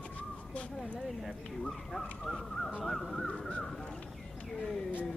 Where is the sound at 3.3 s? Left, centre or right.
Left.